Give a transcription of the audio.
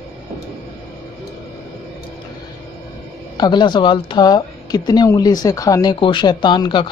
अगला सवाल था, कितने उंगली से खाने को शैतान का